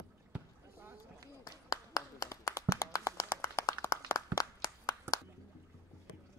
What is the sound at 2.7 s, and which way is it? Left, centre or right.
Clapping, left.